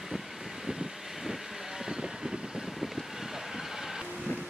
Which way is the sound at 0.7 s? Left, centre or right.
Centre.